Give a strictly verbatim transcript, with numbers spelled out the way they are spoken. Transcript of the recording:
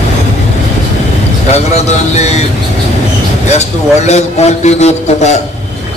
ಟಗರದಲ್ಲಿ ಎಷ್ಟು ಒಳ್ಳೇದು ಕ್ವಾಲಿಟಿ ಇರ್ತದ.